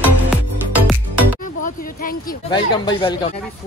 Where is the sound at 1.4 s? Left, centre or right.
Left.